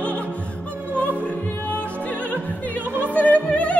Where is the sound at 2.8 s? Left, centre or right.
Right.